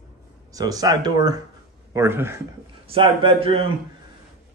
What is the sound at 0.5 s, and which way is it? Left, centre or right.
A man's voice, centre.